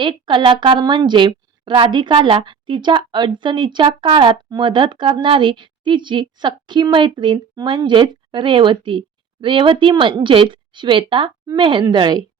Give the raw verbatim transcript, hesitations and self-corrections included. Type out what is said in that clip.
एक कलाकार म्हणजे राधिकाला तिच्या अडचणीच्या काळात मदत करणारी तिची सख्खी मैत्रीण म्हणजेच रेवती. रेवती म्हणजेच श्वेता मेहेंदळे.